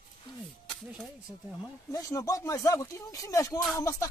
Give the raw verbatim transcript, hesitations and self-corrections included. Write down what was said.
Aí, deixa aí que você tem a mãe. Mexe não, bota mais água aqui, não se mexe com a massa tá.